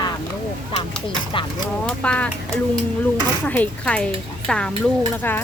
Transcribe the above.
3 ลูก3ปีก3ลูก อ๋อป้าลุงเขาใส่ไข่3ลูกนะคะ